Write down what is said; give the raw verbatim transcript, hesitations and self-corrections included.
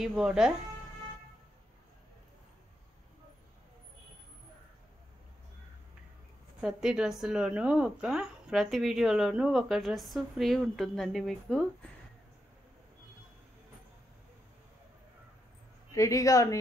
Border. ప్రతి డ్రెస్సులోనూ ఒక ప్రతి వీడియోలోనూ ఒక డ్రెస్సు ఫ్రీ ఉంటుందండి మీకు. రెడీగా.